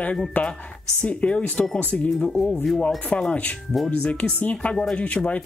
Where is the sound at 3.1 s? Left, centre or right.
Left.